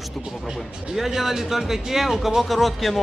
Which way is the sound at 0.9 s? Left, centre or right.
Centre.